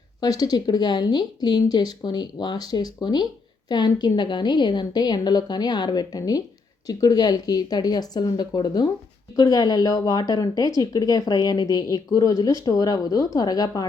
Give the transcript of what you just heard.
First చిక్కుడుకాయల్ని clean చేసుకొని wash చేసుకొని fan కింద కానీ లేదంటే ఎండలో కానీ ఆరబెట్టండి. చిక్కుడుకాయలకి తడి అస్సలు ఉండకూడదు. చిక్కుడుకాయలలో వాటర్ ఉంటే చిక్కుడుకాయ ఫ్రై అనేది ఎక్కువ రోజులు స్టోర్ అవ్వదు, త్వరగా.